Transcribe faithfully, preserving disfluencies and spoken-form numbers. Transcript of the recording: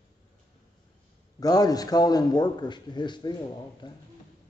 God is calling workers to his field all the time.